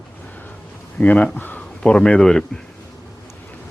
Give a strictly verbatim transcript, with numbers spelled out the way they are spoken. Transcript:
ഇങ്ങനെ പുറമേത് വരും.